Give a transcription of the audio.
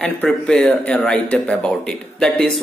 And prepare a write-up about it. That is